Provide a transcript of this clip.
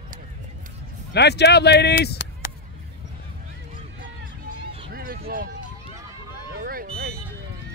Nice job, ladies. Really close. All right, right.